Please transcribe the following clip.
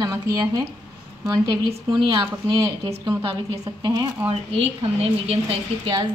नमक लिया है 1 टेबल स्पून, ये आप अपने टेस्ट के मुताबिक ले सकते हैं। और एक हमने मीडियम साइज़ की प्याज।